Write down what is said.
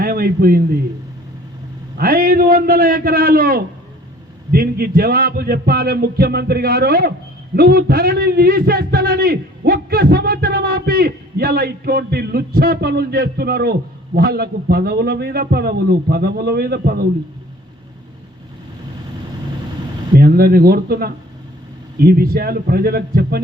మాయమైపోయింది. 500 ఎకరాలు. దీనికి జవాబు చెప్పాలి ముఖ్యమంత్రి గారు. నువ్వు ధరణి తీసేస్తానని ఒక్క సంవత్సరం ఆపి ఇలా ఇట్లాంటి లుచ్చా పనులు చేస్తున్నారు. వాళ్లకు పదవుల మీద పదవులు, పదవుల మీద పదవులు. మీ అందరినీ కోరుతున్నా, ఈ విషయాలు ప్రజలకు చెప్పని.